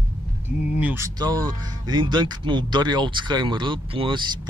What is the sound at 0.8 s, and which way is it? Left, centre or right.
Speech, centre.